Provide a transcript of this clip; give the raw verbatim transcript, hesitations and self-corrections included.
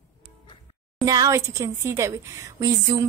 Now, as you can see that we, we zoom.